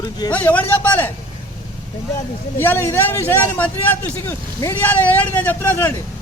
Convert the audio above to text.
ఎవరు చెప్పాలి? ఇవాళ ఇదే విషయాన్ని మంత్రి గారి దృష్టికి మీడియాలో వేయడు. నేను చెప్తున్నా చూడండి.